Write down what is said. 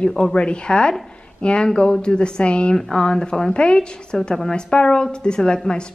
You already had, and go do the same on the following page. So tap on my spiral to deselect my